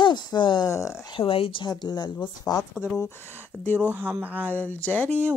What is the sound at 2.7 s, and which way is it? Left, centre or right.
Speech, centre.